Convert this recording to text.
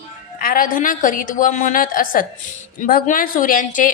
आराधना करीत व म्हणत असत. भगवान सूर्यांचे.